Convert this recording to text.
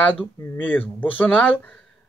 mesmo. Bolsonaro